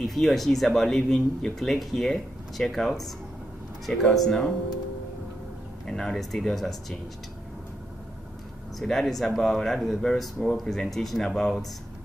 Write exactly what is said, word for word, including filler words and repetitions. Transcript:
If he or she is about leaving, you click here, check out, check out now, and now the status has changed. So that is about, that is a very small presentation about.